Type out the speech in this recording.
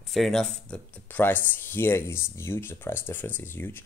Fair enough, the price here is huge. The price difference is huge.